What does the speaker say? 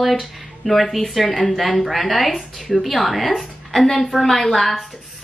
College, Northeastern, and then Brandeis, to be honest. And then for my last